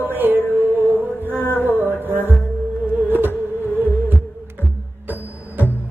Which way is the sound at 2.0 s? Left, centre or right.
Right.